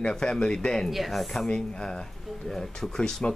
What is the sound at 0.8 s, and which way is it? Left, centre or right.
Speech, centre.